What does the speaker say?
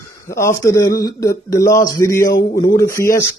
After the last video and all the fiasco.